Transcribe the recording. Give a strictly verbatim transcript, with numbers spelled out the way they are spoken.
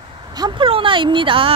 팜플로나입니다.